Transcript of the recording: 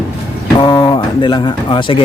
Oh, hindi lang ha. Oh, sige.